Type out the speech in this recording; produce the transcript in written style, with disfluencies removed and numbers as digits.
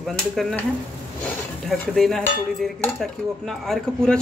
बंद करना है, ढक देना है थोड़ी देर के लिए, ताकि वो अपना अर्क पूरा।